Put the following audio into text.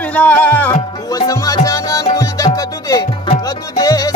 ولا. و زما جانان ګل د کدو دی، کدو دی.